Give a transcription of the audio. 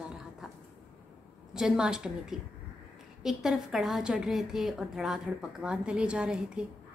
रहा था। जन्माष्टमी थी। एक तरफ कढ़ा चढ़ रहे थे और धड़ाधड़ पकवान तले जा रहे थे।